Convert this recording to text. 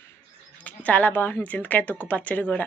చాలా బాగుంటుంది చింతకాయ తొక్కు పచ్చడి కూడా.